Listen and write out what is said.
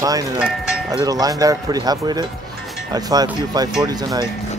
Sign and a little line there, pretty happy with it. I tried a few 540s and I